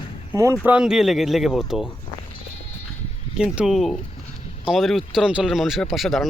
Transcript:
মন প্রাণ দিয়ে লেগে লেগে পড়তো। কিন্তু আমাদের উত্তরাঞ্চলের মানুষের পাশে দাঁড়ানো।